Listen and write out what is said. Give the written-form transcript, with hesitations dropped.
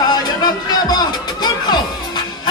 You're not never. Come now.